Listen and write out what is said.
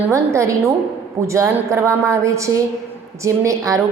ધન્વંતરીનું પૂજન કરવામાં આવે છે, જેમને આરોગ્ય.